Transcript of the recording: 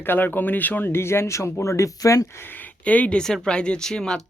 Colour combination, design সম্পূর্ণ different. এই ড্রেসের প্রাইস দিচ্ছি মাত্র।